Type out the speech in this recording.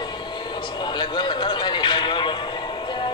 Lagu apa? Tahu tadi lagu apa?